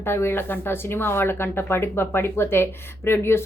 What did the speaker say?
వీళ్ళకంట, cinema వాళ్ళకంట పడిపోతే producer.